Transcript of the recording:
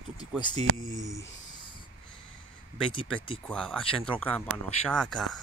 Tutti questi bei tipetti qua. A centrocampo hanno Xhaka,